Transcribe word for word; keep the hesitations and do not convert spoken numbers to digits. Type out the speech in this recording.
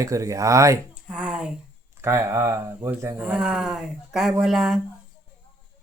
कर गे हाय. हाय. काय हा बोल त्यांका. हाय, काय बोला?